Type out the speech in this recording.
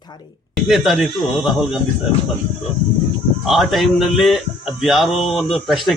8ನೇ ತಾರೀಕು ರಾಹುಲ್ ಗಾಂಧಿ ಸಾಹೇಬ್ ಬಂದಿದ್ರು. ಆ ಟೈಮ್ನಲ್ಲಿ ಅದು ಯಾರೋ ಒಂದು ಪ್ರಶ್ನೆ.